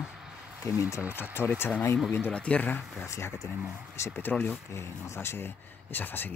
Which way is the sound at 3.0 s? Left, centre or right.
Left.